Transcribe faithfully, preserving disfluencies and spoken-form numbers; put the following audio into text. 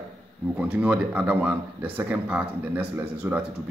We will continue the other one, the second part, in the next lesson, so that it will be.